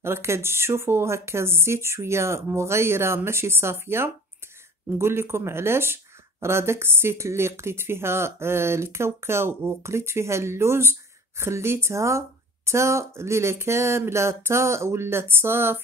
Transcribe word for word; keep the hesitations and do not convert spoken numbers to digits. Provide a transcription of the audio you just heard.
راه كتشوفوا هكا الزيت شوية مغيرة ماشي صافية. نقول لكم علاش، راه داك الزيت اللي قليت فيها آه، الكاوكاو وقليت فيها اللوز خليتها تا ليلة كاملة تا ولات صافية.